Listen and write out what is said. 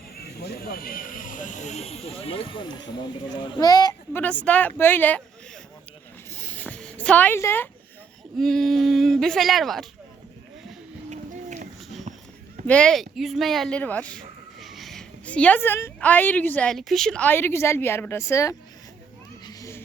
Ve burası da böyle. Sahilde büfeler var. Ve yüzme yerleri var. Yazın ayrı güzel, kışın ayrı güzel bir yer burası.